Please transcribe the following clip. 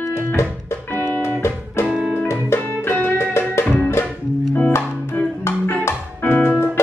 (no speech)